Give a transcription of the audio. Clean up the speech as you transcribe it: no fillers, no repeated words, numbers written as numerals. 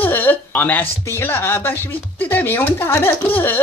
Amesti lábas vitti de mi.